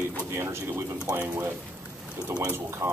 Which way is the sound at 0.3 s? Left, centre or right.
Right.